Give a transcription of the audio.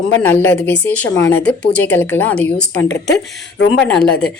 ரொம்ப நல்லது, விசேஷமானது. பூஜைகளுக்கெல்லாம் அதை யூஸ் பண்ணுறது ரொம்ப நல்லது.